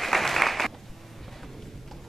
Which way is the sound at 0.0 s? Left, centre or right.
Centre.